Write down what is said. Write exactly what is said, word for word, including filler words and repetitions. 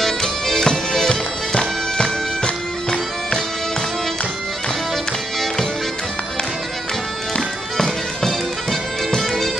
(no speech)